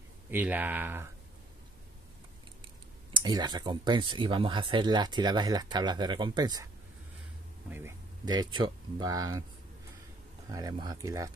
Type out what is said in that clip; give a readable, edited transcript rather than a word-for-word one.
Y la recompensa. Y vamos a hacer las tiradas en las tablas de recompensa. Muy bien. De hecho, haremos aquí las